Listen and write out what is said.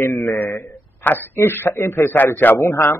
پس این پسر جوون هم.